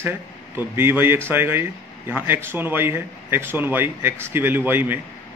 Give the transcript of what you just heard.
है तो B Y x आएगा ये, यहाँ x on Y है, x on Y, x की वैल्यू वाई में।